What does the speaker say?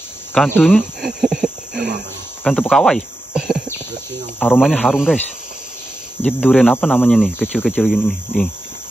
Kantu ini kantu pekawai. Aromanya harum guys. Jadi durian apa namanya nih? Kecil-kecil gini nih.